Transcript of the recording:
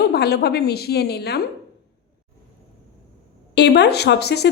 ভালোভাবে মিশিয়ে নিলাম। এবার সবশেষে।